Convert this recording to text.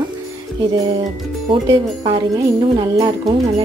இது போட்டு பாருங்கள், இன்னும் நல்லாயிருக்கும், நல்லா.